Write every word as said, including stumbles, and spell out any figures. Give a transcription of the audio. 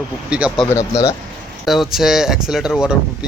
Pick up পাবেন আপনারা। এটা হচ্ছে accelerator waterproof.